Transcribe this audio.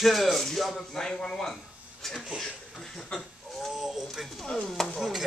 Turn, you have a 911 and push. Oh, open. Okay.